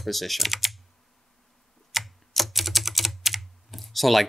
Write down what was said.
position. So like